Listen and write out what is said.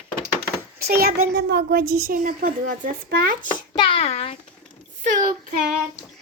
Czy ja będę mogła dzisiaj na podłodze spać? Tak. Super.